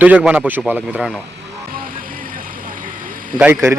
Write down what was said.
उद्योजक बना पशुपालक मित्रांनो. गाई खरेदी.